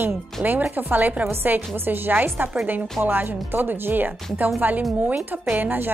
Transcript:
Lembra que eu falei pra você que você já está perdendo colágeno todo dia? Então vale muito a pena já